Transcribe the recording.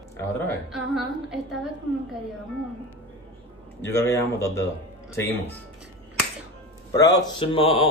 ¿Otra vez? Ajá, esta vez como que llevamos uno. Yo creo que llevamos 2 de 2. Seguimos. Próximo.